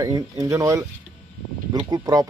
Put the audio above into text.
Engine oil बिल्कुल proper.